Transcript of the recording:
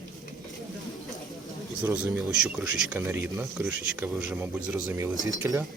Зрозуміло, що кришечка не рідна. Кришечка, ви вже, мабуть, зрозуміли, звідкиля.